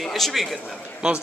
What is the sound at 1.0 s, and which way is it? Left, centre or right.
Speech, centre.